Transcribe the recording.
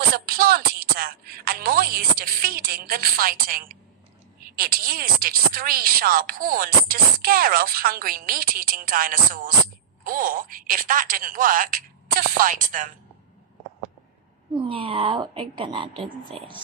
Was a plant eater and more used to feeding than fighting. It used its three sharp horns to scare off hungry meat-eating dinosaurs, or, if that didn't work, to fight them. Now I'm gonna do this.